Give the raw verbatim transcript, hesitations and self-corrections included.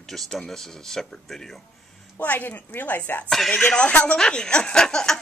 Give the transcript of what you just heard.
Just done this as a separate video. Well, I didn't realize that, so they get all Halloween.